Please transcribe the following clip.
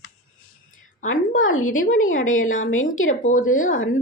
அன்பால் இறைவனை அடையலாம் என்கிற போது.